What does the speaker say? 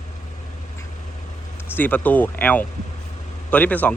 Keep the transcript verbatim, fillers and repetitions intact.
สี่ ประตู L ตัวนี้เป็น